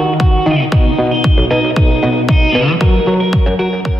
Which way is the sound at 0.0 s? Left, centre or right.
Centre.